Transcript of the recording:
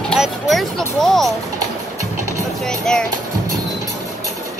Where's the ball? It's right there.